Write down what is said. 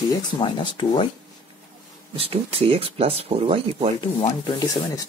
3x minus 2y is to 3x plus 4y equal to 127 is.